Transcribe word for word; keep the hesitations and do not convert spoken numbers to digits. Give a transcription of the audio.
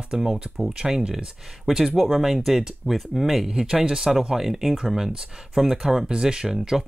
After multiple changes, which is what Romain did with me. He changed the saddle height in increments from the current position, dropping